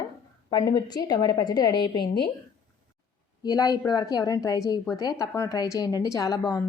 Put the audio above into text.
పండుమిర్చి టమాటా పచ్చడి రెడీ అయిపోయింది. ఇలా ఇప్పటి వరకు ఎవరైనా ట్రై చేయకపోతే తప్పకుండా ట్రై చేయండి, చాలా బాగుంది.